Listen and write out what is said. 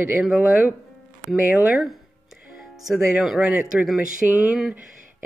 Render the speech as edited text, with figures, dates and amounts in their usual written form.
Envelope mailer, so they don't run it through the machine.